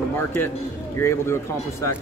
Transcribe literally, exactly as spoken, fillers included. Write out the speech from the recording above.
The market, you're able to accomplish that.